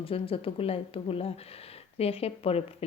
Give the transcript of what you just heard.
ওজন যতগুলা এতগুলা রেখে পরে।